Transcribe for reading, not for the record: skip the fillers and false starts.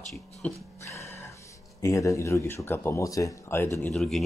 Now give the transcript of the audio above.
I jeden i drugi szuka pomocy, a jeden i drugi.